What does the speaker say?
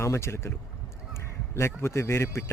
రామచిలకలు, లేకపోతే వేరే పిట్ట.